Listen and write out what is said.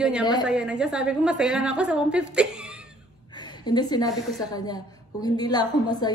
Niya, masaya na siya. Sabi ko, masaya lang ako sa 150. Hindi, sinabi ko sa kanya, kung hindi lang ako masaya.